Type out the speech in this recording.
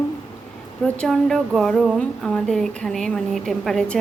প্রচণ্ড গরম আমাদের এখানে, মানে টেম্পারেচার।